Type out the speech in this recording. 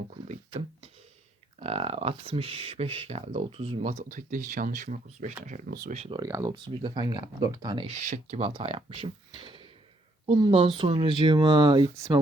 Okulda gittim. 65 geldi. 30 matematikte hiç yanlışım yok. 35'ten şaşırdım. 35'e doğru geldi. 31'de fen geldi. 4 tane eşek gibi hata yapmışım. Ondan sonracığıma gitme.